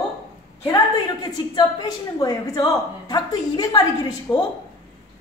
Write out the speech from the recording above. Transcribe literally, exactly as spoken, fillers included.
계란도 이렇게 직접 빼시는 거예요. 그죠? 네. 닭도 이백 마리 기르시고.